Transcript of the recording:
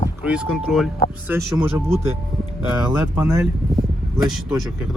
Круїз-контроль, все, що може бути, LED-панель, LED-щиточок, як.